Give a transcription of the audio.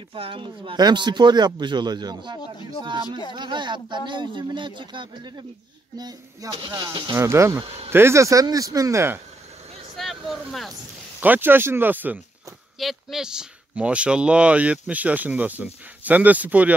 Bir bağımız var. Hem spor yapmış olacaksınız. Bir bağımız var hayatta. Ne üzümüne çıkabilirim ne yaprağına. Ha, değil mi? Teyze senin ismin ne? Gülsen Vurmaz. Kaç yaşındasın? 70. Maşallah 70 yaşındasın. Sen de spor